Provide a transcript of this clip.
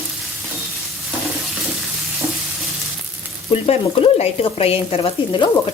ఉల్లిపాయ ముక్కలు లైట్గా ఫ్రై అయిన తర్వాత ఇందులో 1